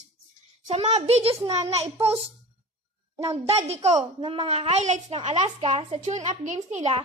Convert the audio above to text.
Sa mga videos na naipost ng daddy ko ng mga highlights ng Alaska sa tune-up games nila,